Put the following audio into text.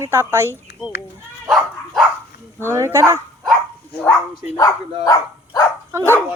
Ni tatay. Oo. Ay, ka na. Ang sili ko kila. Ang